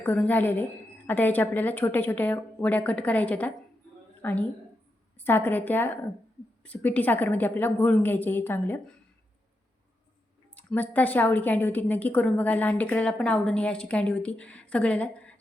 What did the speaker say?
करून झालेले. आता याच्या आपल्याला छोट्या छोट्या वड्या कट करायच्या आता आणि साखरेच्या पिठी साखरमध्ये आपल्याला घोळून घ्यायचे हे चांगलं. मस्त अशी आवळी कँडी होती, नक्की करून बघा. लहान लेकराला पण आवडून अशी कँडी होती सगळ्याला.